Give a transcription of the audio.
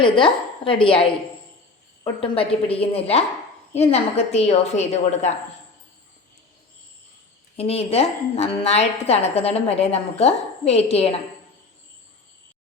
ഇത് റെഡിയായി, ഒട്ടും പറ്റി പിടിക്കുന്നില്ല. ഇനി നമുക്ക് തീ ഓഫ് ചെയ്ത് കൊടുക്കാം. ഇനി ഇത് നന്നായിട്ട് തണുക്കുന്നിടം വരെ നമുക്ക് വെയിറ്റ് ചെയ്യണം.